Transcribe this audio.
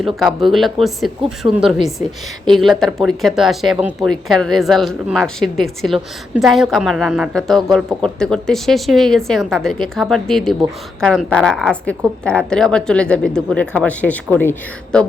কাব্যগুলো করছে, খুব সুন্দর হয়েছে। এইগুলো তার পরীক্ষা তো আসে এবং পরীক্ষার রেজাল্ট মার্কশিট দেখছিল। যাই হোক, আমার রান্নাটা তো গল্প করতে করতে শেষ হয়ে গেছে। এখন তাদেরকে খাবার দিয়ে দিব, কারণ তারা আজকে খুব তাড়াতাড়ি আবার চলে যাবে দুপুরের খাবার শেষ করে। তো।